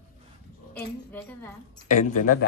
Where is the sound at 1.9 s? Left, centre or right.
Left.